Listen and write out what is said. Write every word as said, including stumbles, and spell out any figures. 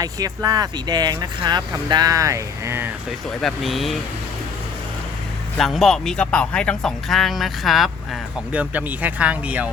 Kevlar สีแดงนะครับทำได้อ่าสวยๆแบบนี้ หลังเบาะมีกระเป๋าให้ทั้งสองข้างนะครับอาของเดิมจะมีแค่ข้างเดียว